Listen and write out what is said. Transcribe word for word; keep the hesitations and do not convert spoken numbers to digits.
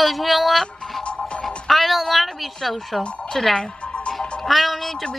You know what? I don't want to be social today. I don't need to be.